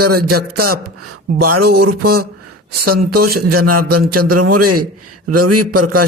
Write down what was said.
जगताप, बाळू उर्फ संतोष जनार्दन चंद्रमोरे, रवी प्रकाश.